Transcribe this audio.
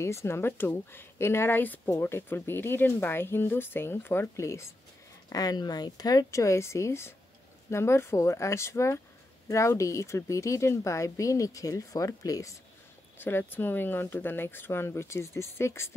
Is number 2, NRI Sport. It will be ridden by Hindu Singh for place. And my third choice is number 4, Ashwa Rowdy. It will be ridden by B. Nikhil for place. So let's moving on to the next one, which is the sixth.